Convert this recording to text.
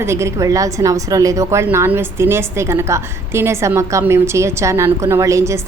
దగ్గరికి వెళ్ళాల్సిన అవసరం లేదు. ఒకవేళ నాన్ వెజ్ తినేస్తే కనుక, తినేసామక్క మేము చేయొచ్చా అని అనుకున్న వాళ్ళు ఏం చేస్తారు?